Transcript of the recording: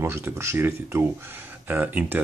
Možete proširiti tu.